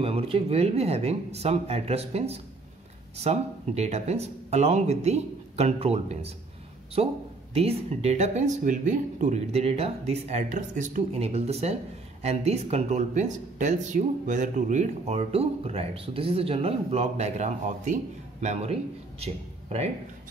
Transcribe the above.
Memory chip, we will be having some address pins, some data pins along with the control pins. So these data pins will be to read the data, this address is to enable the cell, and these control pins tells you whether to read or to write. So this is a general block diagram of the memory chip, right?